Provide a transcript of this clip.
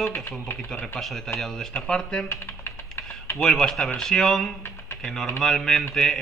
Que fue un poquito repaso detallado de esta parte. Vuelvo a esta versión, que normalmente